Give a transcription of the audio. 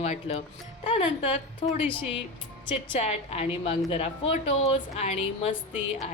वाटलं. त्यानंतर थोडीशी चिटचॅट आणि मग जरा फोटोज आणि मस्ती.